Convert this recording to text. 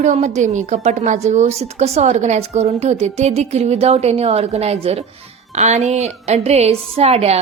व्हिडिओमध्ये मी कपाट माझं व्यवस्थित कसं ऑर्गनाईज करून ठेवते, ते देखील without any organiser आणि ड्रेस, साड्या.